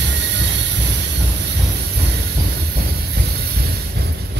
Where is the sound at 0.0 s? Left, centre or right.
Right.